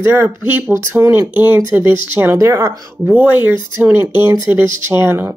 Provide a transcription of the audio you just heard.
There are people tuning into this channel. There are warriors tuning into this channel.